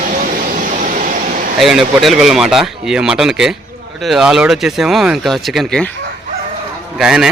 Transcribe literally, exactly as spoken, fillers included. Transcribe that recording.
అయ్యండి పొట్టేలు పిల్ల అన్నమాట ఈ మటన్కి. ఆ లోడ్ వచ్చేసేమో ఇంకా చికెన్కి. గాయనే.